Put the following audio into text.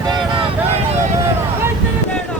ರೈತರ ಬೇಡ.